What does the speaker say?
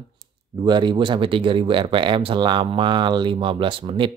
2000 sampai 3000 RPM selama 15 menit.